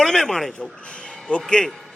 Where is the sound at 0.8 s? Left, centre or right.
Left.